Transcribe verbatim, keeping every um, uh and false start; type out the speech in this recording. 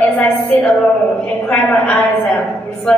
As I sit alone and cry my eyes out, reflecting.